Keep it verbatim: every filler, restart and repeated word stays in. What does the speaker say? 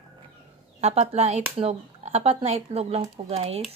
Apat lang itlog, apat na itlog lang po guys.